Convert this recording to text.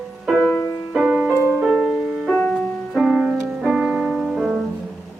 (no speech)